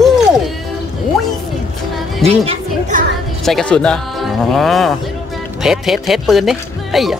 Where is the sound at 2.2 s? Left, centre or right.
Right.